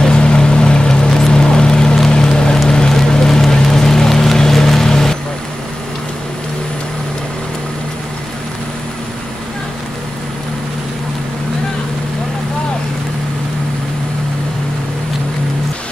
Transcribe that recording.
(no speech)